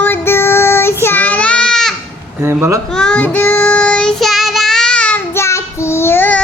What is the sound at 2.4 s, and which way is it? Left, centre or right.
Speech, right.